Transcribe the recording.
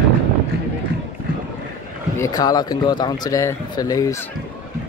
Yeah, Carlisle can go down today if they lose.